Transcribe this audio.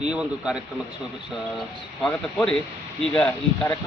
ಈ ಒಂದು ಕಾರ್ಯಕ್ರಮಕ್ಕೆ ಸ್ವಾಗತ ಕೋರಿ ಈಗ ಈ ಕಾರ್ಯಕ್ರಮ.